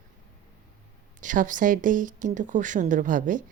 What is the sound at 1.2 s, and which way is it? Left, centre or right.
A woman's voice, right.